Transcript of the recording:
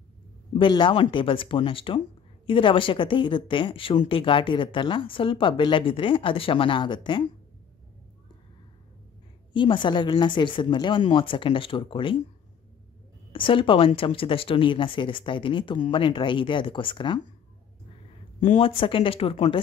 ಬೆಲ್ಲ 1 ಟೇಬಲ್ ಸ್ಪೂನಷ್ಟು. ಇದರ ಅವಶ್ಯಕತೆ ಇರುತ್ತೆ, ಶುಂಠಿ ಘಾಟಿ ಇರುತ್ತಲ್ಲ, ಸ್ವಲ್ಪ ಬೆಲ್ಲ ಬಿದ್ದರೆ ಅದು ಶಮನ ಆಗುತ್ತೆ. ಈ ಮಸಾಲೆಗಳನ್ನ ಸೇರಿಸಿದ್ಮೇಲೆ ಒಂದು 30 ಸೆಕೆಂಡಷ್ಟು ಹುರ್ಕೊಳ್ಳಿ. ಸ್ವಲ್ಪ 1 ಚಮಚದಷ್ಟು ನೀರನ್ನ ಸೇರಿಸ್ತಾ ಇದ್ದೀನಿ, ತುಂಬಾ ಡ್ರೈ ಇದೆ ಅದಕ್ಕೋಸ್ಕರ. 30 ಸೆಕೆಂಡಷ್ಟು ಹುರ್ಕೊಂಡ್ರೆ.